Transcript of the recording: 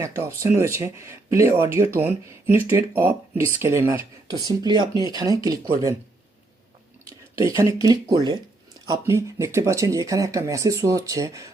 একটা অপশান রয়েছে play audio tone instead of disclaimer. তো সিম্পলি আপনি এখানে ক্লিক করবেন। তো এখানে ক্লিক করলে আপনি দেখতে পাচ্ছেন যে এখানে একটা মেসেজ শো হচ্ছে।